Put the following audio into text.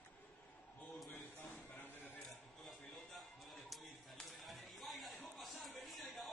Muy buen espacio para Ander Herrera. Tocó la pelota, no la dejó ir, salió del área y va y la dejó pasar, venía y la